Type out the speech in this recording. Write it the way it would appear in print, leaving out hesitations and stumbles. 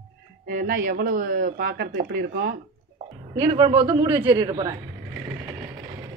என்ன எவ்வளவு பார்க்கறதுக்கு எப்படி இருக்கும். மீன் குழம்பு வந்து மூடி வச்சு ஏறிட்டு போகிறேன்.